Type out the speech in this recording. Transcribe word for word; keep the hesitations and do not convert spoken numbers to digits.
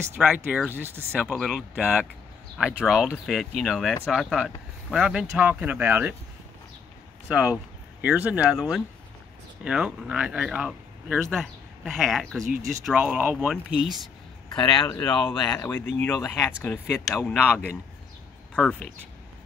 Just right there is just a simple little duck. I draw to fit, you know that. So I thought, well, I've been talking about it. So here's another one. You know, I, I, I'll, here's the, the hat, because you just draw it all one piece, cut out it all that. That way then you know the hat's gonna fit the old noggin perfect.